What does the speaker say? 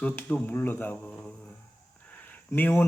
ಸುತ್ತಲೂ ಮುಳ್ಳದಾವು. ನೀವು.